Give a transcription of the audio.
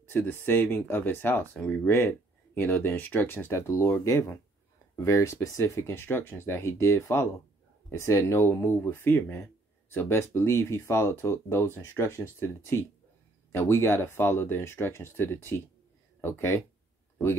To the saving of his house. And we read, you know, the instructions that the Lord gave him. Very specific instructions that he did follow. It said Noah moved with fear, man. So best believe he followed those instructions to the T. Now we got to follow the instructions to the T. Okay? We